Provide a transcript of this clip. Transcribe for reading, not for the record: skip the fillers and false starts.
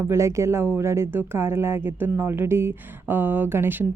ಬೆಳಗ್ಗೆಲ್ಲ ಓಡಾಡಿದ್ದು ಕಾರೆಲ್ಲ ಆಗಿತ್ತು. ನಾನು ಆಲ್ರೆಡಿ ಗಣೇಶನ.